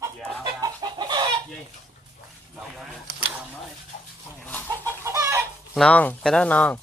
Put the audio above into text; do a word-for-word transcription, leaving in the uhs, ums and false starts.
Dạ. Gì? Non, cái đó non.